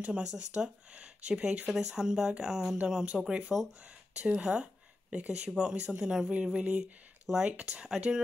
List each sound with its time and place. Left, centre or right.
0.0 s speech: centre
5.5 s speech: centre